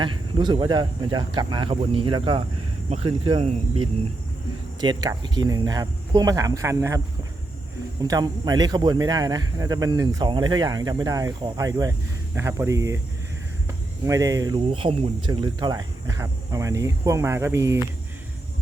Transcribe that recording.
รู้สึกว่าจะเหมือนจะกลับมาขบวนนี้แล้วก็มาขึ้นเครื่องบิน เจ็ตกลับอีกทีหนึ่งนะครับ พ่วงมาสามคันนะครับ ผมจำหมายเลขขบวนไม่ได้นะ น่าจะเป็น12อะไรสักอย่างจำไม่ได้ขออภัยด้วยนะครับ พอดี ไม่ได้รู้ข้อมูลเชิงลึกเท่าไหร่นะครับ ประมาณนี้พ่วงมาก็มี